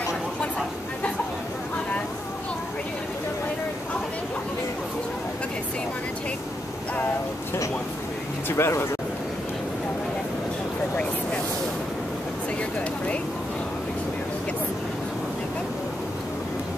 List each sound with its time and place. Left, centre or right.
8.5 s speech: left